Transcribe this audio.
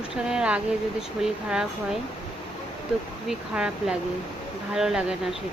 অনুষ্ঠানের আগে যদি শরীর খারাপ হয় তো খুবই খারাপ লাগে, ভালো লাগে না সেটা।